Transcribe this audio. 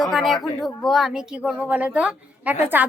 দোকানে এখন ঢুকবো। আমি কি করব বলো তো, একটা চাদর।